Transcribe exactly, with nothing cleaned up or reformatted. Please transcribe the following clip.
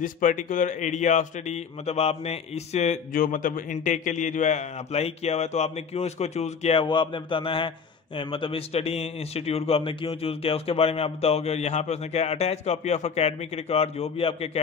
This particular area of study, मतलब आपने इस जो मतलब इनटेक के लिए जो है अप्लाई किया हुआ है, तो आपने क्यों इसको चूज़ किया है, वो आपने बताना है। मतलब इस स्टडी इंस्टीट्यूट को आपने क्यों चूज़ किया, उसके बारे में आप बताओगे। और यहाँ पे उसने क्या, attach copy of academic record, जो भी आपके।